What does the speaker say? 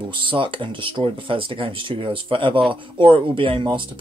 Will suck and destroy Bethesda Game Studios forever, or it will be a masterpiece.